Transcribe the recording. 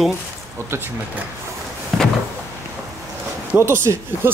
Otočíme to. No to si.